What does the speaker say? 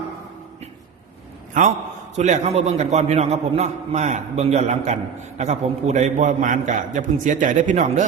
เอาสุดแรกเข้ามาเบิ่งกันก่อนพี่น้องครับผมเนาะมาเบิ่งย้อนหลังกันนะครับผมผู้ใดบ่หมานก็อย่าเพิ่งเสียใจได้อพี่น้องเด้อ